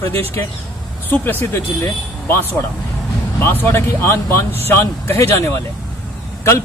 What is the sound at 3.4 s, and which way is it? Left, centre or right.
Speech, left.